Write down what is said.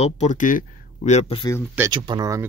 Porque hubiera preferido un techo panorámico.